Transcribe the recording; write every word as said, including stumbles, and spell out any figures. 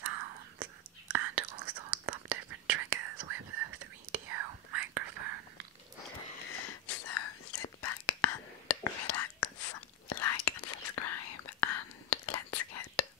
Sounds and all sorts of different triggers with the three D O microphone. So sit back and relax, like and subscribe, and let's get